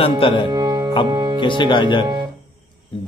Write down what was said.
अंतर है। अब कैसे गाया जाए?